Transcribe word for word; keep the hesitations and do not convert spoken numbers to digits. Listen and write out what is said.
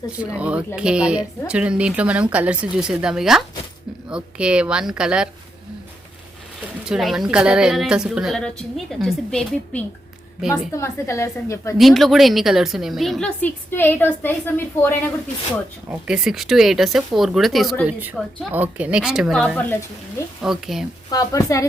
So చూడండి okay చూడండి దీంట్లో మనం కలర్స్ చూసేద్దాం ఇక okay one colour చూడండి వన్ కలర్ ఎంత సూపర్ కలర్ వచ్చింది ఇది వచ్చేసి బేబీ పింక్ మస్తు మస్తు కలర్స్ అని చెప్పొచ్చు దీంట్లో కూడా ఎన్ని కలర్స్ ఉన్నాయి మేడం దీంట్లో six to eight వస్తాయి సో మీరు ఫోర్ అయినా కూడా తీసుకోవచ్చు okay six to eight వస్తే ఫోర్ కూడా Four కూడా తీసుకోవచ్చు తీసుకోవచ్చు okay next madam copper లో చూడండి ఓకే కాపర్ శారీస్.